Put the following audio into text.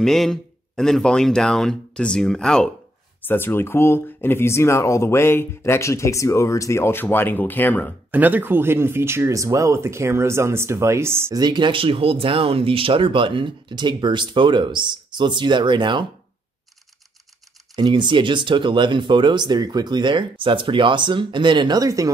In, and then volume down to zoom out. So that's really cool. And if you zoom out all the way, it actually takes you over to the ultra wide angle camera. Another cool hidden feature as well with the cameras on this device is that you can actually hold down the shutter button to take burst photos. So let's do that right now. And you can see I just took 11 photos very quickly there. So that's pretty awesome. And then another thing I